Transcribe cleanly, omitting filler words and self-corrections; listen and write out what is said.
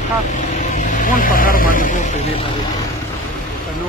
ښه غونډ په غر باندې پروت دی دې.